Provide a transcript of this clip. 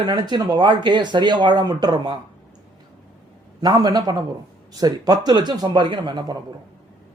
நினைச்சு நம்ம வாழ்க்கையை சரியா வாழாம விட்டுறோமா? நாம் என்ன பண்ண போறோம்? சரி, 10 லட்சம் சம்பாதிக்க நம்ம என்ன பண்ண போறோம்?